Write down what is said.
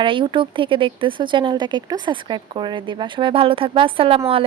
YouTube থেকে দেখতেছো চ্যানেলটাকে একটু সাবস্ক্রাইব করে দিবা। সবাই ভালো থাকবা। আসসালামু আলাইকুম।